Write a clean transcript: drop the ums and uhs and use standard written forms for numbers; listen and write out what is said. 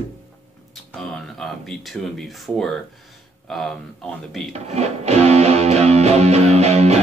on beat 2 and beat 4 on the beat. Down, up, down, up,